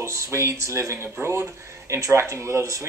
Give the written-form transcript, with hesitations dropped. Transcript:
Swedes living abroad, interacting with other Swedes.